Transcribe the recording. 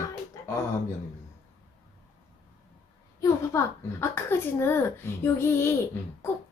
아, 미안해, 미안해. 이거 봐봐. 응. 아까까지는 응. 여기 응. 꼭.